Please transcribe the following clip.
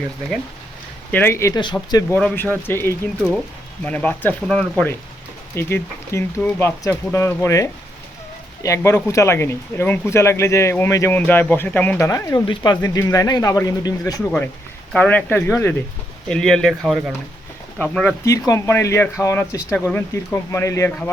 দেখেন এরা, এটা সবচেয়ে বড় বিষয় হচ্ছে এই কিন্তু মানে বাচ্চা ফোটানোর পরে, এই কিন্তু বাচ্চা ফোটানোর পরে একবারও কুচা লাগেনি। এরকম কুচা লাগলে যে ওমে যেমন যায় বসে তেমনটা না, এরকম 2-5 দিন ডিম দেয় না, কিন্তু আবার কিন্তু ডিম দিতে শুরু করে। কারণ একটা ভিউয়ার যেতে এই লেয়ার লেয়ার খাওয়ার কারণে। তো আপনারা তীর কোম্পানির লেয়ার খাওয়ানোর চেষ্টা করবেন, তীর কোম্পানির লেয়ার খাবার।